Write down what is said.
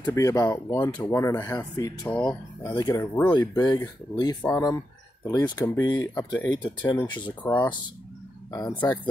To be about 1 to 1.5 feet tall. They get a really big leaf on them. The leaves can be up to 8 to 10 inches across. In fact,